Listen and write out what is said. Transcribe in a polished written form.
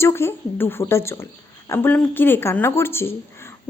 চোখে দু ফোঁটা জল। আমি বললাম, কী রে, কান্না করছিস?